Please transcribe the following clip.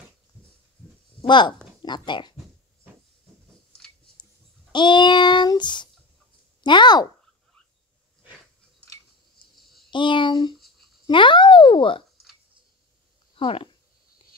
Whoa, not there. And no. And no. Hold on.